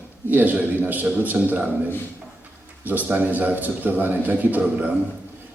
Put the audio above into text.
Jeżeli na szczeblu centralnym zostanie zaakceptowany taki program,